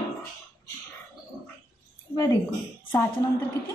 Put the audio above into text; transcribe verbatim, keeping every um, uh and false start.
Very good. सहाच्या नंतर किती?